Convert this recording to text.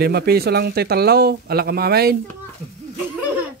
5 piso lang ti talaw, ala ka mamain.